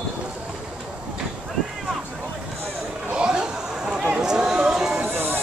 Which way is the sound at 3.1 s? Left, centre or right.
Centre.